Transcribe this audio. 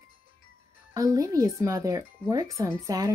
Olivia's mother works on Saturday.